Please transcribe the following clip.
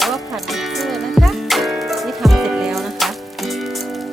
ว่าผัดผีเสื้อนะคะ ที่ทำเสร็จแล้วนะคะ